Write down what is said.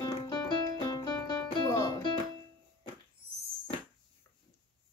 Whoa.